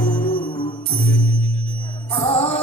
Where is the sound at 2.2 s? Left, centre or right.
Centre.